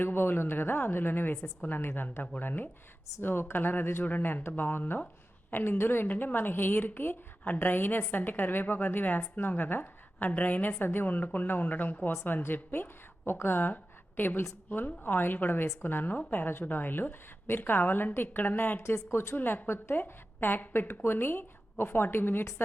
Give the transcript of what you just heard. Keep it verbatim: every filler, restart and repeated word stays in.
పెరుగు బౌల్ ఉంది కదా, అందులోనే వేసేసుకున్నాను ఇదంతా కూడాని. సో కలర్ అది చూడండి ఎంత బాగుందో. అండ్ ఇందులో ఏంటంటే మన హెయిర్కి ఆ డ్రైనెస్, అంటే కరివేపాకు అది వేస్తున్నాం కదా, ఆ డ్రైనెస్ అది ఉండకుండా ఉండడం కోసం అని చెప్పి ఒక table spoon oil కూడా వేసుకున్నాను, పారాచూట్ ఆయిల్. మీరు కావాలంటే ఇక్కడన్నా యాడ్ చేసుకోవచ్చు, లేకపోతే ప్యాక్ పెట్టుకొని ఒక ఫార్టీ మినిట్స్.